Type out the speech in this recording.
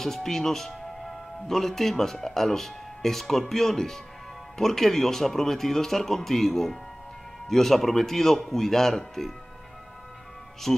Espinos, no le temas a los escorpiones, porque Dios ha prometido estar contigo. Dios ha prometido cuidarte. Sus